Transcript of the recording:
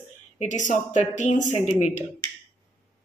It is of 13 cm.